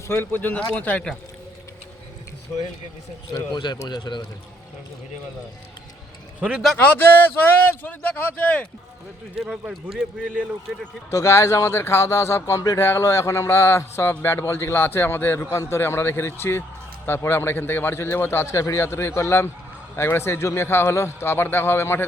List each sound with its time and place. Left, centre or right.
0.1 s speech: left
3.5 s a man's voice: left
6.7 s speech: left
9.4 s speech: centre
11.1 s speech: left
14.4 s speech: left